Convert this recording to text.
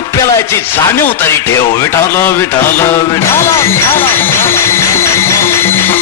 आपल्याला याची जाणीव तरी ठेव. विठ्ठल विठ्ठल विठ्ठल.